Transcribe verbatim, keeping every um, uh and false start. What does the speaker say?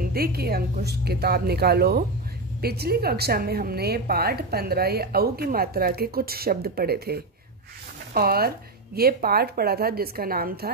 हिंदी की अंकुश किताब निकालो। पिछली कक्षा में हमने पाठ पंद्रह ये औ की मात्रा के कुछ शब्द पढ़े थे और ये पाठ पढ़ा था जिसका नाम था।